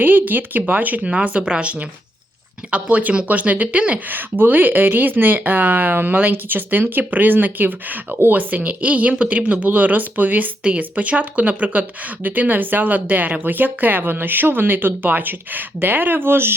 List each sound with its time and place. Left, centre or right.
0.0 s speech: right
2.9 s speech: right